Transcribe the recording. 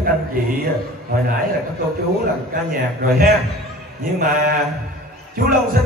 Anh chị hồi nãy là các cô chú là ca nhạc rồi ha, nhưng mà chú Long sẽ.